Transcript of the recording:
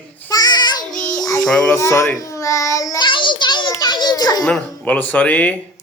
সবাই বলো সরি। না না, বলো সরি।